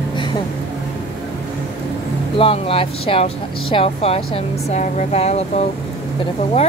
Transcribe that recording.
Long life shelf items are available. Bit of a worry.